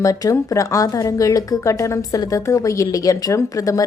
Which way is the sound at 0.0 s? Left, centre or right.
Left.